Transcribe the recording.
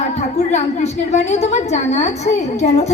ঠাকুর রামকৃষ্ণের বাণীও তোমার জানা আছে? কেন?